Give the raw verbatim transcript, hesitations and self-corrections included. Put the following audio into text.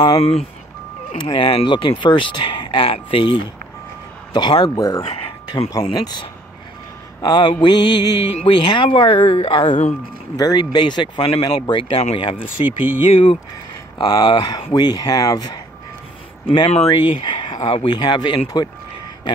Um, and looking first at the, the hardware components, uh, we, we have our, our very basic fundamental breakdown. We have the C P U, uh, we have memory, uh, we have input.